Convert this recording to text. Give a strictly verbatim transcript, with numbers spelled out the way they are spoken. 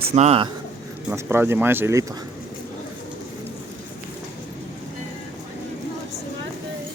Весна, насправді майже літо.